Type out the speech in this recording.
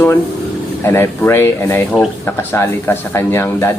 And I pray and I hope nakasali ka sa kanyang.